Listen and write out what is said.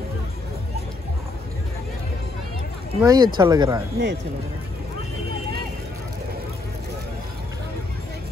नहीं अच्छा लग रहा है। नहीं अच्छा लग रहा है।